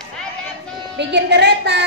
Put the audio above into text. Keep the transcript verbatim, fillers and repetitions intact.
Bikin kereta.